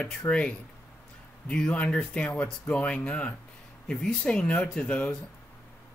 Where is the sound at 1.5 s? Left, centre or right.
Centre.